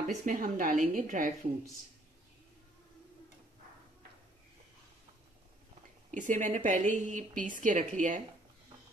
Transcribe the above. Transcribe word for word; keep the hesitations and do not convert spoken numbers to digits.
अब इसमें हम डालेंगे ड्राई फ्रूट्स। इसे मैंने पहले ही पीस के रख लिया है।